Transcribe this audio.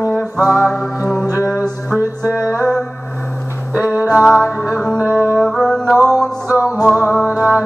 If I can just pretend that I have never known someone I.